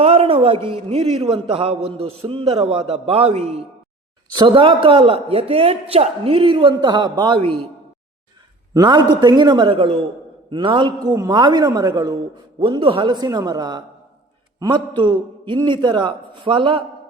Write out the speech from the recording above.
ಕಾರಣವಾಗಿ ನೀರಿರುವಂತಹ ಒಂದು ಸುಂದರವಾದ ಬಾವಿ, ಸದಾಕಾಲ ಯಥೇಚ್ಛ ನೀರಿರುವಂತಹ ಬಾವಿ, 4 ತೆಂಗಿನ ಮರಗಳು, 4 ಮಾವಿನ ಮರಗಳು, ಒಂದು ಹಲಸಿನ ಮರ ಮತ್ತು ಇನ್ನಿತರ ಫಲ.